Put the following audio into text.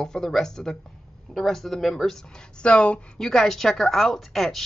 For the rest of the members. So you guys check her out at